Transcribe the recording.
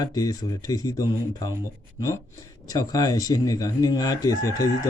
1ဆိုတဲ့ထိပ်စီး3လုံးအထောင်ပေါ့နော်။ 6ခါရဲ့8နှစ်က2 5 1ဆိုတဲ့ထိပ်စီး